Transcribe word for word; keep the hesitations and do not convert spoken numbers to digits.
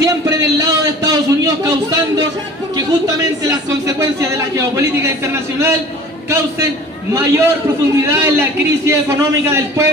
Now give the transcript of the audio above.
Siempre del lado de Estados Unidos, causando que justamente las consecuencias de la geopolítica internacional causen mayor profundidad en la crisis económica del pueblo.